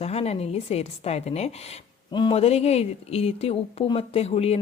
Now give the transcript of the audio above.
ಸಹ ನಾನಿಲ್ಲಿ ಸೇರಿಸ್ತಾ ಇದ್ದೇನೆ. ಮೊದಲಿಗೆ ಈ ರೀತಿ ಉಪ್ಪು ಮತ್ತು ಹುಳಿಯನ್ನು.